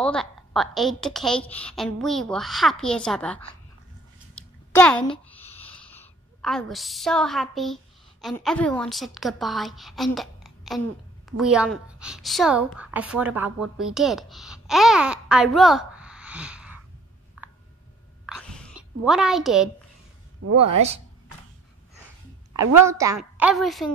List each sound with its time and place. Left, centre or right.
0.0 s a woman's voice: centre
4.4 s a sound: centre
5.6 s a woman's voice: centre
18.2 s a sound: centre
20.5 s speech: centre
22.8 s a woman's voice: centre